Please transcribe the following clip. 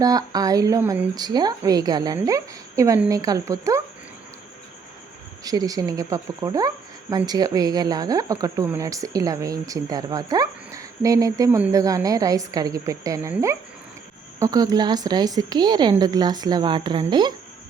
ఆయిల్లో మంచిగా వేగాలండి. ఇవన్నీ కలుపుతూ శనగపప్పు కూడా మంచిగా వేగేలాగా ఒక 2 మినిట్స్ ఇలా వేయించిన తర్వాత నేనైతే ముందుగానే రైస్ కడిగి పెట్టానండి. ఒక గ్లాస్ రైస్కి 2 గ్లాసుల వాటర్ అండి.